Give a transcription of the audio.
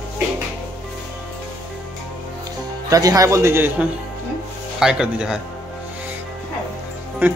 चाची हाय बोल दीजिए, इसमें हाय कर दीजिए, हाय।